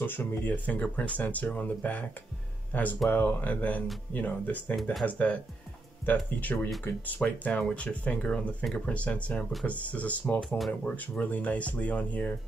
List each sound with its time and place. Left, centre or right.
0.0 s speech: left